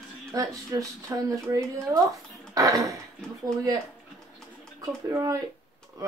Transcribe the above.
Let's just turn this radio off before we get copyright.